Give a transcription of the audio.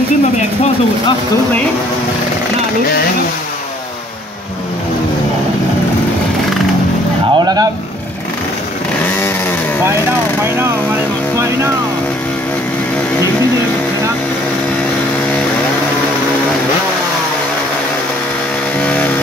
ขึ้นมาแบ่งข้อสูตรเนาะสูสี น่าลุ้นนะครับ เอาละครับ final มาเลย final ทีมที่หนึ่งนะครับ